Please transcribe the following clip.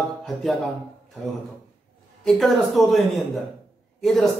હત્યાકાંડ થયો હતો. એક જ રસ્તો હતો એની અંદર, એ જ રસ્તા.